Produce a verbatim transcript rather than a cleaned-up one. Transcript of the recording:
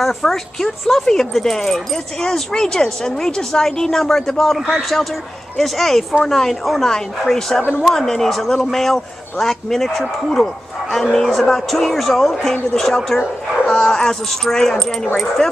Our first cute fluffy of the day. This is Regis, and Regis' I D number at the Baldwin Park Shelter is A four nine oh nine three seven one, and he's a little male black miniature poodle. And he's about two years old, came to the shelter uh, as a stray on January fifth.